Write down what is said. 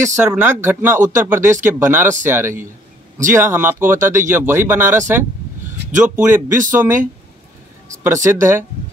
शर्मनाक घटना उत्तर प्रदेश के बनारस से आ रही है। जी हाँ, हम आपको बता दें, यह वही बनारस है जो पूरे विश्व में प्रसिद्ध है।